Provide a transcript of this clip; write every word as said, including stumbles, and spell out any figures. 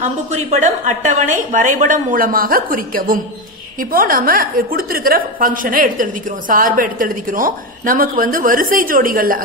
அம்புக்குறி படம், அட்டவணை, வரைபடம் மூலமாக குறிக்கவும். இப்போ நம்ம கொடுத்திருக்கிற ஃபங்க்ஷனை எடுத்து எழுதிக்கிறோம், சார்பை எடுத்து எழுதிக்கிறோம். நமக்கு வந்து வரிசை ஜோடிகள்ல.